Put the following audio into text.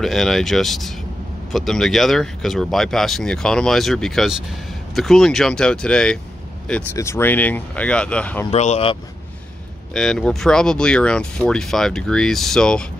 And I just put them together because we're bypassing the economizer because the cooling jumped out today. It's raining. I got the umbrella up and we're probably around 45 degrees. So